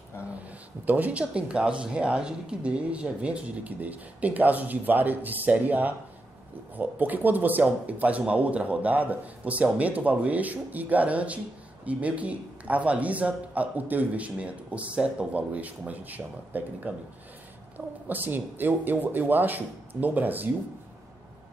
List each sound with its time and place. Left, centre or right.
0.3 s speech: right